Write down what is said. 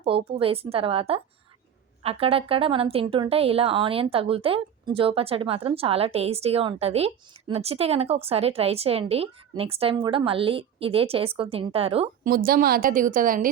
పోపు వేసిన తర్వాత అక్కడక్కడ మనం తింటుంటే ఇలా ఆనియన్ తగిలితే జో పచ్చడి మాత్రం చాలా టేస్టీగా ఉంటుంది. నచ్చితే కనుక ఒకసారి ట్రై చేయండి. నెక్స్ట్ టైం కూడా మళ్ళీ ఇదే చేసుకొని తింటారు. ముద్ద మాత దిగుతుందండి.